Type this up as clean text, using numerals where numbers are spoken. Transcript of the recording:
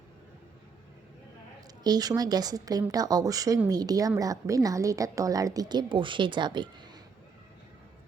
এই সময় গ্যাসের ফ্লেমটা অবশ্যই মিডিয়াম রাখবে, নাহলে এটা তলার দিকে বসে যাবে।